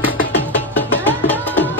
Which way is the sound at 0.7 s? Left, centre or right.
Centre.